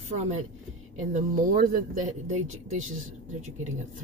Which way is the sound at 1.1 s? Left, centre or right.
Right.